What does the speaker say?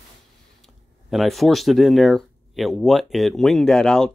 And I forced it in there. It winged that out.